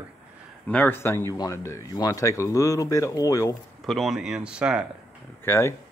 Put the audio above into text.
Another thing you want to do, you want to take a little bit of oil, put on the inside, okay?